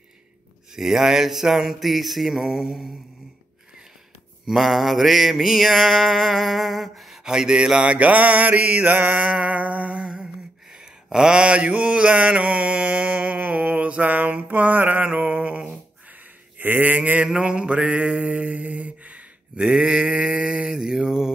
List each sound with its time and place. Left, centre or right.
0.7 s mantra: centre
4.5 s mantra: centre
7.2 s mantra: centre; by 9.1 s right
9.1 s mantra: right
10.7 s mantra: centre; by 13.4 s right
13.4 s mantra: right
14.0 s mantra: right
14.8 s mantra: right
15.0 s mantra: right
16.5 s mantra: right
17.4 s a sound: right